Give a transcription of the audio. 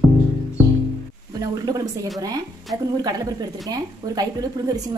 இப்போ நான் உருண்டை குழம்பு செய்ய போகிறேன். அதுக்கு 100 கடலைப்பருப்பு எடுத்திருக்கேன். ஒரு கைப்பிடி புழுங்கரிசி.